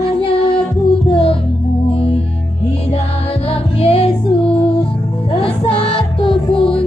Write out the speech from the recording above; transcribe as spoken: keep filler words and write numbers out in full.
Hanya ku temui di dalam Yesus, tak satu pun.